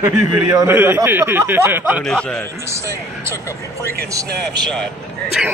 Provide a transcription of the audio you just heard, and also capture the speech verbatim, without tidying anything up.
Are you videoing it? What is that? This thing took a freaking snapshot.